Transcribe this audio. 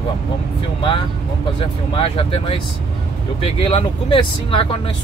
Vamos filmar, vamos fazer a filmagem até nós. Eu peguei lá no comecinho, lá quando nós